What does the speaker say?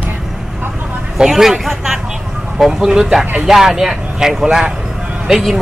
ผมเพิ่งรู้จักไอ้ย่าเนี้ยแคงโคล่า ได้ยิน